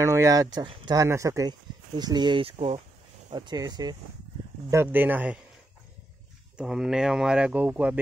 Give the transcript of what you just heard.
या जा ना सके, इसलिए इसको अच्छे से ढक देना है। तो हमने हमारा गौ का।